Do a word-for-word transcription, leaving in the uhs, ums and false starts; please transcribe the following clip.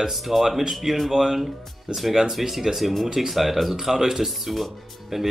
Als Torwart mitspielen wollen, ist mir ganz wichtig, dass ihr mutig seid. Also traut euch das zu. Wenn wir